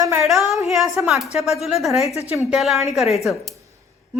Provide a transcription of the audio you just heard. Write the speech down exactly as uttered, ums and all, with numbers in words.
Madam, हे असं मागच्या बाजूला धरायचं चिमट्याला आणि करायचं.